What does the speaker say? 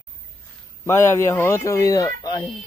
Vaya viejo, otro video. Ay.